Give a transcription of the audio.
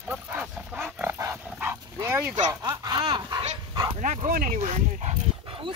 Look, come on. There you go. We're not going anywhere. Who's